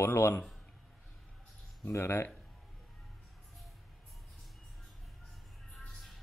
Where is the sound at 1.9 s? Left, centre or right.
Left.